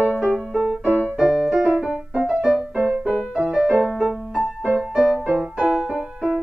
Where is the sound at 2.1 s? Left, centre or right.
Centre.